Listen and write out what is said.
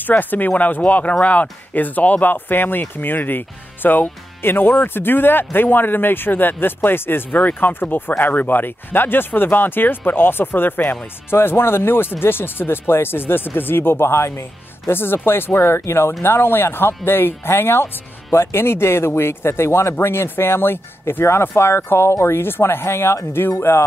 Stressed to me when I was walking around is it's all about family and community. So in order to do that, they wanted to make sure that this place is very comfortable for everybody, not just for the volunteers, but also for their families. So as one of the newest additions to this place is this gazebo behind me. This is a place where, you know, not only on Humpday hangouts, but any day of the week that they want to bring in family. If you're on a fire call or you just want to hang out and do